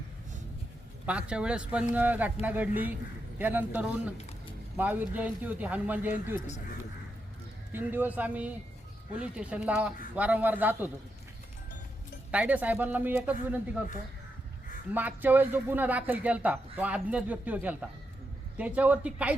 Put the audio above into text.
मागच्या वेळेस पण घटना घडली, त्यानंतरून महावीर जयंती होती, हनुमान जयंती होती. 3 दिवस आम्ही पोलीस स्टेशनला वारंवार जात होतो. तायडे साहेबांना मी एकच विनंती करतो, मागच्या वेळेस जो गुन्हा दाखल केलता तो अज्ञात व्यक्तीवर केलता, त्याच्यावरती काही.